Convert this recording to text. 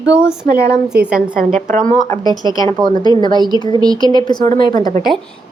Boss Malayalam season 7-ന്റെ promo അപ്ഡേറ്റിലേക്കാണ് പോകുന്നത്. ഇന്ന് വൈകിട്ടത്തെ വീക്കെൻഡ് എപ്പിസോഡുമായി ബന്ധപ്പെട്ട്.